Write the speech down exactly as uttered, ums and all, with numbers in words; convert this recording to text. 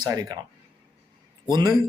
സംസാരിക്കണം. ഒന്ന്.